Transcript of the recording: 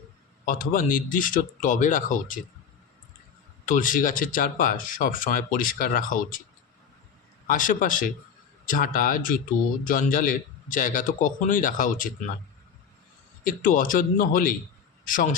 অথবা নির্দিষ্ট টবে রাখা উচিত। তুলসী গাছের চারপাশ সবসময় পরিষ্কার রাখা উচিত। আশেপাশে ঝাঁটা, জুতো, জঞ্জালের জায়গা তো কখনোই রাখা উচিত নয়। একটু অযত্ন হলেই সংসার।